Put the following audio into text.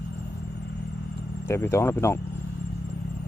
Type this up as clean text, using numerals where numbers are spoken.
แต้มที่สองแล้วพี่น้อง